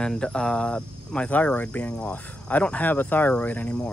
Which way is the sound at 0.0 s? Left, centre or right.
Centre.